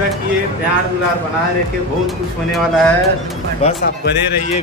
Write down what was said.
रखिए, प्यार दुलार बनाए रखिए, बहुत कुछ होने वाला है, बस आप बने रहिए।